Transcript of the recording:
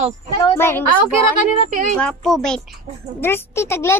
Ah, okay ra kanila ti oy. Gwapo, bet. There's Tita Glenn.